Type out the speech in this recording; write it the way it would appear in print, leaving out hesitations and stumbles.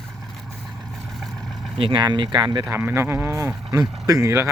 มีงานมีการได้ทำไหมเนาะ ตึงอีกแล้วครับ